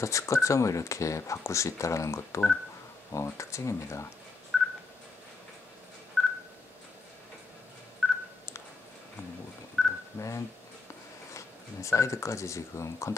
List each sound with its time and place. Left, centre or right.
0.0 s speech: left
4.5 s telephone dialing: centre
8.0 s telephone dialing: centre
9.8 s telephone dialing: centre
10.1 s speech: left
11.3 s speech: left